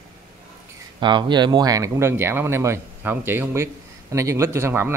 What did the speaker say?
Bây giờ mua hàng này cũng đơn giản lắm anh em ơi, không chỉ không biết. Anh em chỉ cần click vô sản phẩm.